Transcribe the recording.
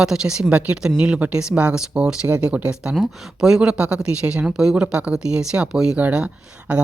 తర్వాత వచ్చేసి బకెట్తో నీళ్లు పట్టేసి బాగా స్పోర్ట్స్గా అయితే కొట్టేస్తాను. పొయ్యి కూడా పక్కకు తీసేసాను. పొయ్యి కూడా పక్కకు తీసేసి ఆ పొయ్యి కాడ.